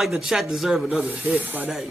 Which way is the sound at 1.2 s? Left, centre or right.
Right.